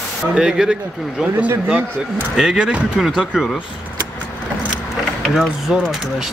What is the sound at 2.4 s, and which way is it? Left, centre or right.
Speech, centre.